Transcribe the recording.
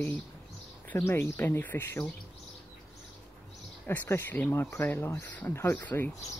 For me, beneficial, especially in my prayer life, and hopefully